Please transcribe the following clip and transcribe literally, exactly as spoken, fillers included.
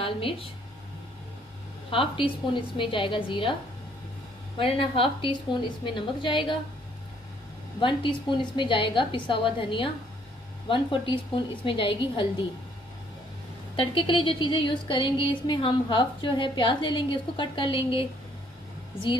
लाल मिर्च, half tea spoon इसमें जाएगा ज़ीरा, one and half teaspoon इसमें नमक जाएगा, वन टीस्पून इसमें जाएगा पिसा हुआ धनिया, one four teaspoon इसमें जाएगी हल्दी। तड़के के लिए जो चीज़ें यूज़ करेंगे इसमें हम हाफ जो है प्याज ले लेंगे, उसको कट कर लेंगे, ज़ीरा।